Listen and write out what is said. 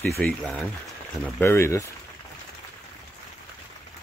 Feet long, and I buried it.